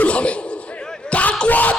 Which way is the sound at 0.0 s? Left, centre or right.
Left.